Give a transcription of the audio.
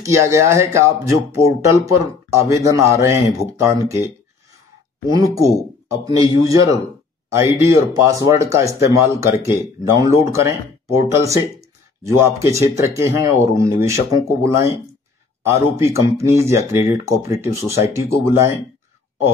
किया गया है कि आप जो पोर्टल पर आवेदन आ रहे हैं भुगतान के, उनको अपने यूजर आईडी और पासवर्ड का इस्तेमाल करके डाउनलोड करें पोर्टल से, जो आपके क्षेत्र के हैं, और उन निवेशकों को बुलाएं, आरओपी कंपनीज या credit cooperative society को बुलाएं।